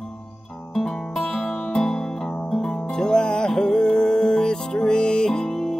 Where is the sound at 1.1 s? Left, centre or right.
Centre.